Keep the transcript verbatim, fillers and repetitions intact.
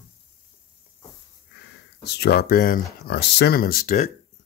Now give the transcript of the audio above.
Let's drop in our cinnamon stick.